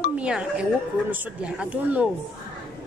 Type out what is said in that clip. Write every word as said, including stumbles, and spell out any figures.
Nnome a ɛwɔ kuro no so deɛ, I don't know.